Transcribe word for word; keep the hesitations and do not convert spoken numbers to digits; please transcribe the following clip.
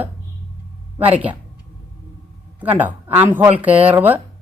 വരയ്ക്കാം. കണ്ടോ, arm hole curve.